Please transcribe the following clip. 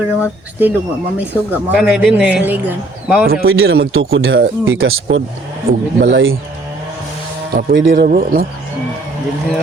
Magstilo mamisuga mao. Kani din eh. Saligan. Mao Pero pwede ra magtukod ha pikas pod ug balay. Ah, pwede ra bro, no? Dinhi.